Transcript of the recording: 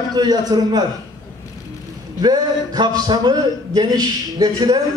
Yaptığı yatırımlar ve kapsamı genişletilen.